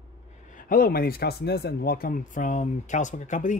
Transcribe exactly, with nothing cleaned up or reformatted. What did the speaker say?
Hello, my name is Cal Nez and welcome from Cal Smoker Company.